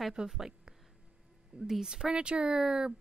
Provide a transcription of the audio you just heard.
Type of like these furniture.